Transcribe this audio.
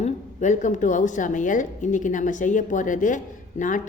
Welcome to house சமையல். இன்றைக்கி நம்ம செய்ய போகிறது நாட்டு.